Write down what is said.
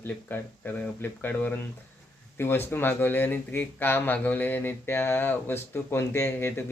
Flipkart. तर फ्लिपकार्टवरून ती वस्तू मागवली आणि ती का मागवली आणि त्या वस्तू कोणती आहे हे.